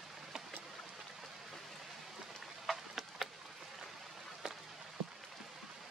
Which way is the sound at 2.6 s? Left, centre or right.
Centre.